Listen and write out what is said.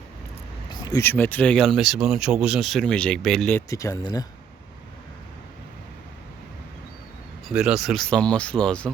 3 metreye gelmesi bunun çok uzun sürmeyecek. Belli etti kendini. Biraz hırslanması lazım.